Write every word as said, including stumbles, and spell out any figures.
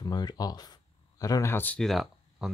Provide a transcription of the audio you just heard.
The mode off. I don't know how to do that.